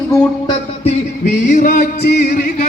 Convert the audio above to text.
കൂട്ടത്തിൽ വീറാച്ചീറിക.